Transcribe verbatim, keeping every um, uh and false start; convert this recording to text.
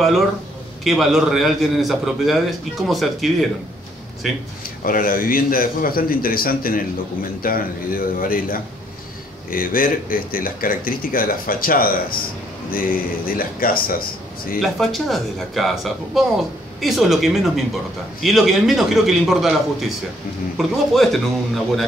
Valor, qué valor real tienen esas propiedades y cómo se adquirieron, ¿sí? Ahora, la vivienda, fue bastante interesante en el documental, en el video de Varela, eh, ver este, las características de las fachadas de, de las casas, ¿sí? Las fachadas de la casa, vamos, eso es lo que menos me importa. Y es lo que menos creo que le importa a la justicia. Uh-huh. Porque vos podés tener una buena